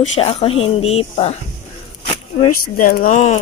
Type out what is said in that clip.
Siya ako hindi pa. Where's the long?